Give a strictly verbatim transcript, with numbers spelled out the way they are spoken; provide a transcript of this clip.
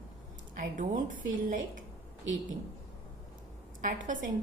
I don't feel like eating. आठवं.